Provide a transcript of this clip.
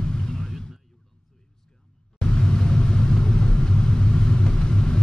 Ut med hjulene så vi husker dem.